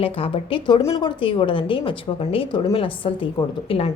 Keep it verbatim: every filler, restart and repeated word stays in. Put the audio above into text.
కాబట్టి తొడిమెలు కూడా తీయకూడదండి, మర్చిపోకండి. తొడిమెలు అస్సలు తీయకూడదు ఇలాంటి.